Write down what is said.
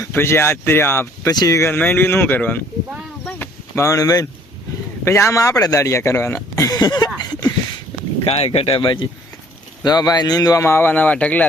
પછી આ પછી માંડવી શું કરવાનું? બાવણું બેન, પછી આમાં આપણે દાડિયા કરવાના. કાંઈ ઘટે બાજી. તો ભાઈ, નીંદવામાં આવા નવા ઢગલા.